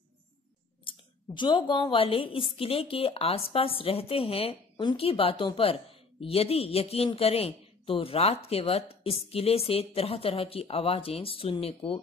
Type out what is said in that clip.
जो गांव वाले इस किले के आसपास रहते हैं उनकी बातों पर यदि यकीन करें तो रात के वक्त इस किले से तरह तरह की आवाजें सुनने को।